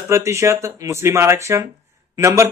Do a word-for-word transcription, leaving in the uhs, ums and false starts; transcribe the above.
प्रतिशत मुस्लिम आरक्षण। नंबर।